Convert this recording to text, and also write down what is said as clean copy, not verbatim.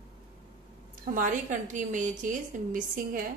हमारी कंट्री में ये चीज़ मिसिंग है।